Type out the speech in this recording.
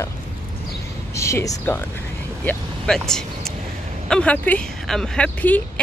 She's gone. Yeah, but I'm happy. I'm happy.